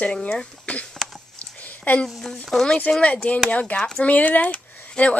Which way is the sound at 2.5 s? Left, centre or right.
Centre.